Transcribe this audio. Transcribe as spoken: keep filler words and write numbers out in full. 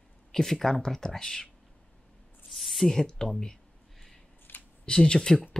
que ficaram para trás. Se retome. Gente, eu fico